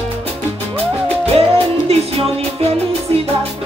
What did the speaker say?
Bendición y felicidad.